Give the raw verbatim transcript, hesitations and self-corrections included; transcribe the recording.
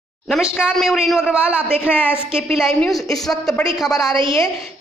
नमस्कार, मैं हूं रेणु अग्रवाल, आप देख रहे हैं SKP live news. इस वक्त बड़ी खबर आ रही है।